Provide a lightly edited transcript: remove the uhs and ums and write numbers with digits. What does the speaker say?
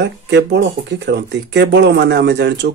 କେବଳ ହକି ଖେଳନ୍ତି। କେବଳ ମାନେ ଆମେ ଜାଣିଛୁ।